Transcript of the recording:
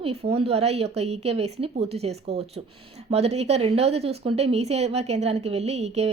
మీ phone ద్వారా ఈ యొక్క ఈకేవైసీని పూర్తి చేసుకోవచ్చు మొదటి. ఇక రెండవది చూసుకుంటే మీ సేవా కేంద్రానికి వెళ్ళి.